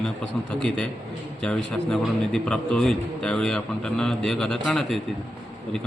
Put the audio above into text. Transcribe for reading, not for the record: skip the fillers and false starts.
महिन्यापासून थकीत आहे. ज्यावेळी शासनाकडून निधी प्राप्त होईल, त्यावेळी आपण त्यांना देयक अदा करण्यात येतील. तरी.